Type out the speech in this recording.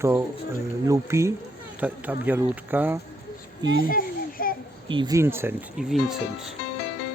To Lupi, ta bialutka i Vincent.